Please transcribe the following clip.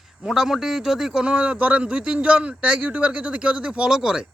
মোটামুটি যদি কোনো ধরেন 2-3 জন ট্যাগ ইউটিউবারকে যদি কেউ যদি ফলো করে।